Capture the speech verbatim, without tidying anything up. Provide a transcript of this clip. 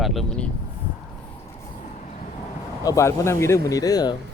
าตรแล้วมื้อนี้ เอาบาตรมานำอีเด้อมื้อนี้เด้อ